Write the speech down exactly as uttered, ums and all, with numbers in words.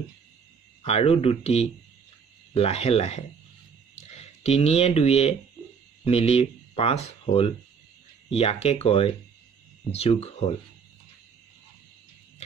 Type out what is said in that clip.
আৰু দুটি লাহে লাহে। তিনিয়ে দুয়ে মিলি পাঁচ হ'ল, ইয়াকে কয় যোগফল।